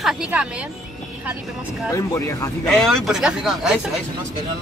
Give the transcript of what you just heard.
Χαθήκαμε. Μιχάλη, είπε μας κάτι. Όχι μπορεί, χαθήκαμε. Όχι μπορεί, χαθήκαμε. Άισε, άισε, νόσκαρ.